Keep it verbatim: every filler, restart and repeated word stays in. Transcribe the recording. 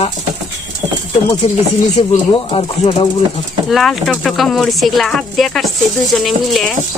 তো মরিচের বেশি নিচে পড়বো আর খোসাটা উপরে থাকবো। লাল টকটকা মরিচ এগুলা হাত দিয়ে কাটছে দুজনে মিলে।